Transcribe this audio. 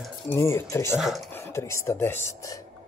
Nije 300, 310.